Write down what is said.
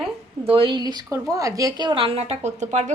দই ইলিশ করব, আর যে কেউ রান্নাটা করতে পারবে।